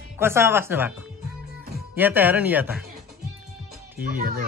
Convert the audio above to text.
कोसँग बस्नु भएको? यहाँ त हेर नि, यहाँ त टिभी हेर्दै।